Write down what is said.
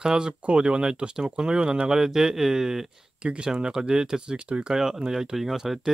必ずこうではないとしても、このような流れで、救急車の中で手続きというか、やり取りがされて。